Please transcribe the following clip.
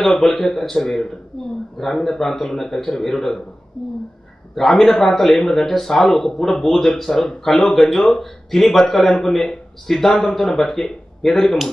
బలికే culture వేరుంటుంది, గ్రామీణ ప్రాంతాల్లో ఉన్న కల్చర్ వేరుంటుంది. గ్రామీణ ప్రాంతాలు ఏముందంటే సాలు ఒక పూట బో దొరుకుతారు, కలో గంజో తిని బతకాలి అనుకునే సిద్ధాంతంతో బతికే పేదరికం.